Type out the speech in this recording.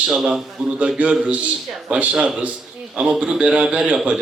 İnşallah bunu da görürüz, başarırız. Ama bunu beraber yapacağız.